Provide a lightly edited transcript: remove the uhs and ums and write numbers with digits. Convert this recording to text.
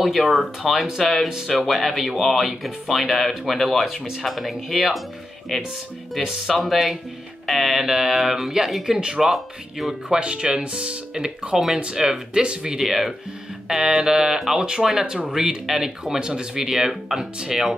Your time zones, so wherever you are, you can find out when the live stream is happening here. It's this Sunday, and yeah, you can drop your questions in the comments of this video, and I will try not to read any comments on this video until